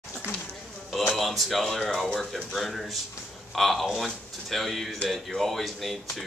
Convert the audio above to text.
Hello, I'm Skylar. I work at Bruner's. I want to tell you that you always need to